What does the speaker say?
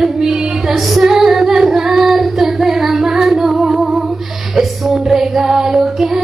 Permitas agarrarte de la mano, es un regalo que.